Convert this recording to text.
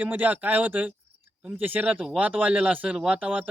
मध्ये काय होतं, तुमच्या शरीरात वात वाढलेला असेल, वाता.